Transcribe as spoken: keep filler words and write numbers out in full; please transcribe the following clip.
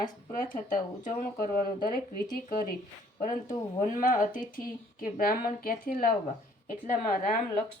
માસ પૂરા થતાં ઉજવણું કરવાનું દરેક વિધિ કરી, પરંતુ વનમાં અતિથિ કે બ્રાહ્મણ ક્યાંથી લાવવા? એટલામાં રામ, લક્ષ્મણ.